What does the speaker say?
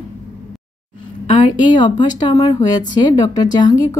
আর এই অভ্যাসটা আমার হয়েছে ডক্টর জাহাঙ্গীর।